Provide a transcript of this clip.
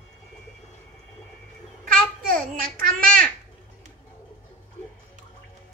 勝つ仲間。